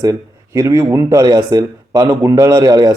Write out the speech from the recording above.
असेल, हिरवी उंट अळी असेल, पानं गुंडाळणारी अळी.